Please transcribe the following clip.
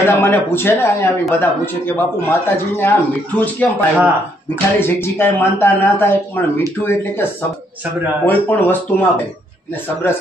બધા મને પૂછે ને અહીંયા આવી બધા પૂછે કે બાપુ માતાજીને આ મીઠું જ કેમ પાયું? મીઠાની જગ્યા કાંઈ માનતા ના થાય, પણ મીઠું એટલે કે કોઈ પણ વસ્તુમાં અને સબરસ.